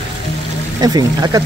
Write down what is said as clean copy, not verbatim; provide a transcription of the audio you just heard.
En fin, acá.